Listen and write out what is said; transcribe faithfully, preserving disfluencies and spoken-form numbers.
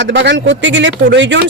ছাদ বাগান করতে গেলে প্রয়োজন।